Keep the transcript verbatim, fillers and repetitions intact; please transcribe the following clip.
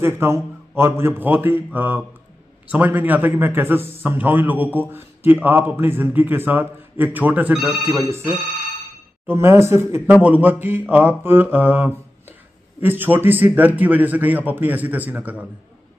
देखता हूं और मुझे बहुत ही आ, समझ में नहीं आता कि मैं कैसे समझाऊं इन लोगों को कि आप अपनी ज़िंदगी के साथ एक छोटे से डर की वजह से, तो मैं सिर्फ इतना बोलूँगा कि आप आ, इस छोटी सी डर की वजह से कहीं आप अपनी ऐसी तैसी ना करा लें।